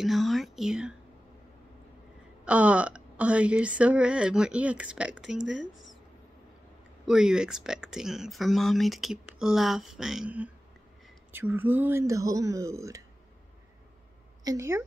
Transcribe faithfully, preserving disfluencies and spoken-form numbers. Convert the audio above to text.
Now, aren't you? Oh, oh, you're so red. Weren't you expecting this? Were you expecting for mommy to keep laughing, to ruin the whole mood? And here